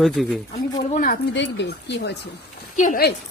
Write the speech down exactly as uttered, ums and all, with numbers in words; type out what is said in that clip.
হয়েছে কি? আমি বলবো না, তুমি দেখবে কি হয়েছে। কি হলো এই?